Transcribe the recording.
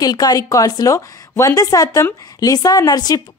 కిల్కారి కాల్స్లో 100% లిసనర్షిప్.